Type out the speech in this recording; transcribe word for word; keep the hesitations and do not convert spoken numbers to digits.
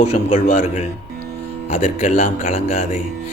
கொள்வார்கள். அதற்கெல்லாம் கலங்காதே.